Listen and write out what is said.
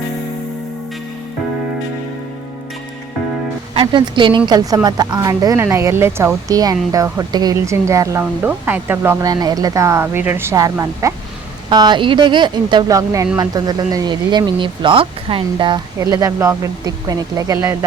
And friends, cleaning ಕೆಲಸ ಮತ್ತು and ನನ್ನ ಎಲ್ಲೆ ಚೌತಿ ಆ್ಯಂಡ್ ಹೊಟ್ಟಿಗೆ ಇಲ್ಲಿ ಜಿಂಜಾರ್ಲ ಉಂಡು. ಆಯ್ತಾ, ವ್ಲಾಗ್ ನಾನು ಎಲ್ಲದ ವೀಡಿಯೋ ಶೇರ್ ಮನ್ಪೆ. ಈಡೆಗೆ ಇಂಥ ವ್ಲಾಗ್ನ ಎಂಡ್ ಮಂತೊಂದುಲ್ಲ ಒಂದು ಎಲ್ಲೆ mini vlog. And ಎಲ್ಲದ ವ್ಲಾಗ್ ತಿಕ್ವೆ ನಿಕ್ಲೆಗ್ ಎಲ್ಲದ.